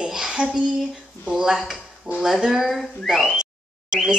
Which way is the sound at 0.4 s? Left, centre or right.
Right.